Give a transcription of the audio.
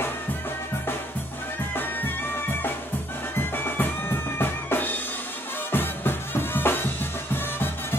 (no speech)